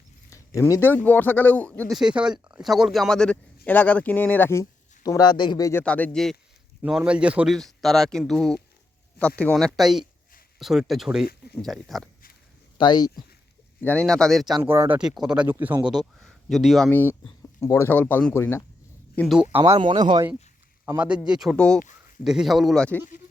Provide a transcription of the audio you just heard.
এমনিতেও বর্ষাকালেও যদি সেই ছাগলকে আমাদের এলাকাতে কিনে এনে রাখি, তোমরা দেখবে যে তাদের যে নর্মাল যে শরীর, তারা কিন্তু তার থেকে অনেকটাই শরীরটা ঝরে যায় তার। তাই জানি না তাদের চান করাটা ঠিক কতটা যুক্তিসঙ্গত, যদিও আমি বড় ছাগল পালন করি না, কিন্তু আমার মনে হয় আমাদের যে ছোটো দেশি ছাগলগুলো আছে।